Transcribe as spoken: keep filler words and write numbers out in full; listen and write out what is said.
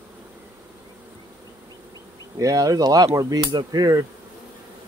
Yeah, there's a lot more bees up here.